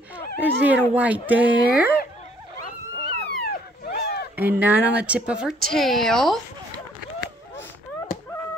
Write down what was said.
There's a little white there. And none on the tip of her tail.